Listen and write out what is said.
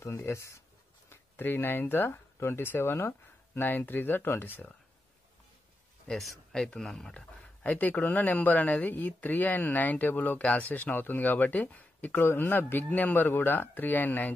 Yes, 3 9 జా 27, 9 3 జా 27, yes అవుతుంది అనమాట. అయితే ఇక్కడ ఉన్న నెంబర్ అనేది ఈ 3 అండ్ 9 టేబుల్లో క్యాన్సిలేషన్ అవుతుంది కాబట్టి ఇక్కడ ఉన్న బిగ్ నెంబర్ కూడా 3 అండ్ 9.